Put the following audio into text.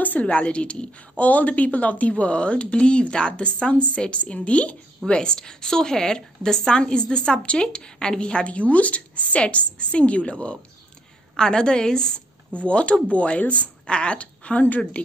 Validity. All the people of the world believe that the sun sets in the west. So here the sun is the subject and we have used sets, singular verb. Another is water boils at 100